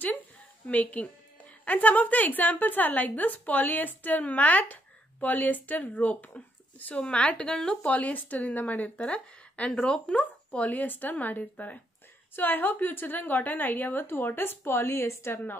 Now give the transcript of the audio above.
In making. And some of the examples are like this: polyester mat, polyester rope. So ಮ್ಯಾಟ್ಗಳನ್ನು ಪಾಲಿಯೆಸ್ಟರಿಂದ ಮಾಡಿರ್ತಾರೆ and ರೋಪ್ನು polyester ಮಾಡಿರ್ತಾರೆ. So I hope you children got an idea with what is polyester now.